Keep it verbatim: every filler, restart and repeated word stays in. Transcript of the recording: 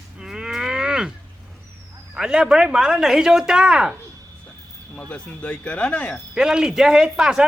હમ. અલ્યા ભાઈ, મારે નહીં જોતા. મગજનું દહીં કરે ને યાર. પેલા લીધા હે જ પાછા.